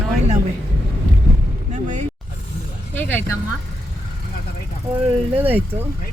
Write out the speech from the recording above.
ಹೇಗಾಯ್ತಮ್ಮ? ಒಳ್ಳೇದಾಯ್ತು.